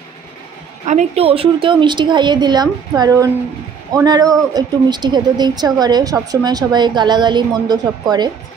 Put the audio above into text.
আমি একটু অসুরকেও মিষ্টি খাইয়ে দিলাম, কারণ ওনারও একটু মিষ্টি খেতে তো ইচ্ছা করে, সবসময় সবাই গালাগালি মন্দ সব করে।